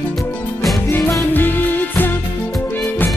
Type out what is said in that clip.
Everyone needs some.